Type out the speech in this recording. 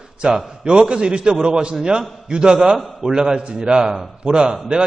자, 여호와께서 이르시되 뭐라고 하시느냐? 유다가 올라갈지니라. 보라, 내가